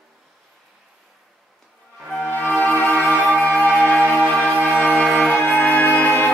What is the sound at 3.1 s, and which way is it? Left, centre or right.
Music, right.